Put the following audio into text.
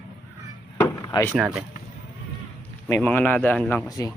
Ayos natin. May mga nadaan lang kasi.